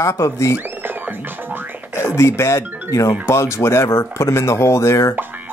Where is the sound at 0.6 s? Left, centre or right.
Right.